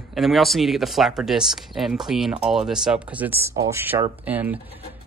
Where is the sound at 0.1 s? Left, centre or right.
Centre.